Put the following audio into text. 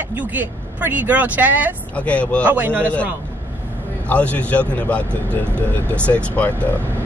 You get pretty girl Chaz. Okay, well. Oh wait, no, that's wrong. I was just joking about the sex part though.